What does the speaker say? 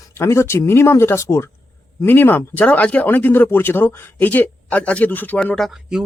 আমি ধরছি মিনিমাম যেটা স্কোর, মিনিমাম যারা আজকে অনেক দিন ধরে পড়ছে, ধরো এই যে আজকে 254টা।